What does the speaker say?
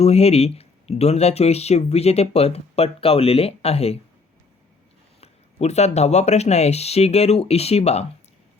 दुहेरी 2024चे विजेतेपद पटकावलेले आहे. पुढचा 10वा प्रश्न आहे, शिगेरू इशिबा.